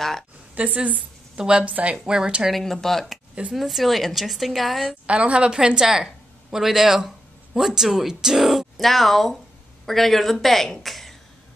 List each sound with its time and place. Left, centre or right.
0.6 s a woman's voice: right
2.5 s speech: centre
5.0 s a woman's voice: right; by 11.1 s centre